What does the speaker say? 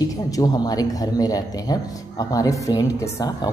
ठीक है, जो हमारे घर में रहते हैं हमारे फ्रेंड के साथ।